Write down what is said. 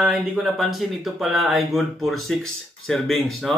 Hindi ko napansin, ito pala ay good for 6 servings, no?